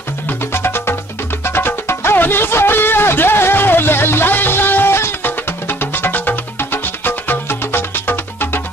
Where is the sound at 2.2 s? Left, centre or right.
Left.